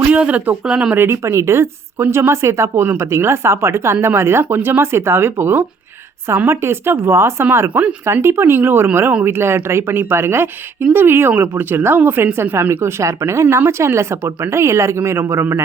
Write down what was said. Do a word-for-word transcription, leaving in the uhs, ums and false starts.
புளியோதரை தொக்குலாம் நம்ம ரெடி பண்ணிவிட்டு கொஞ்சமாக சேர்த்தா போதும் பார்த்தீங்களா சாப்பாட்டுக்கு. அந்த மாதிரி தான் கொஞ்சமாக சேர்த்தாவே போதும், செம்ம டேஸ்ட்டாக வாசமாக இருக்கும். கண்டிப்பாக நீங்களும் ஒரு முறை உங்கள் வீட்டில் ட்ரை பண்ணி பாருங்கள். இந்த வீடியோ உங்களுக்கு பிடிச்சிருந்தா உங்கள் ஃப்ரெண்ட்ஸ் அண்ட் ஃபேமிலிக்கும் ஷேர் பண்ணுங்கள். நம்ம சேனலை சப்போர்ட் பண்ணுற எல்லாருக்குமே ரொம்ப ரொம்ப நன்றி.